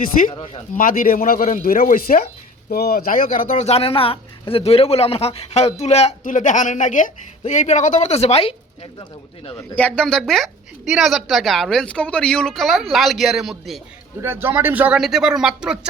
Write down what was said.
দিছি মাদিরে মনে করেন দইরা বইছে। তো যাই হোক, এরা তো জানে না যে দইরে বলে আমরা তুলে তুলে দেখানোর নাগে। তো এই পেড়া কত পড়তেছে ভাই? একদম থাকবে 3000 টাকা। একদম থাকবে 3000 টাকা। রেঞ্জ কবুতর ইয়েলো কালার লাল গিয়ারের মধ্যে দুটা জমা ডিম সহকারে নিতে পারবেন মাত্র।